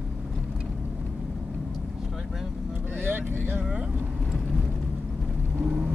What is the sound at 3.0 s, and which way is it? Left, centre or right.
Vehicle, right.